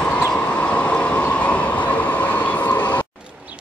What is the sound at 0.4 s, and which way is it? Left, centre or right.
Train, left.